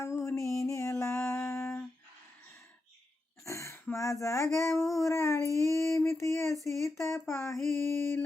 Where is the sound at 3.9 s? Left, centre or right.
Left.